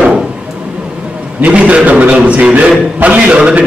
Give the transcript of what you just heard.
நிதி திரட்டும் நிகழ்வு செய்து பள்ளியில வந்துட்டு.